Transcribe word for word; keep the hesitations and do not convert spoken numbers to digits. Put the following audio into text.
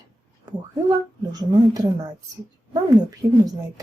Похила довжиною тринадцять. Нам необхідно знайти.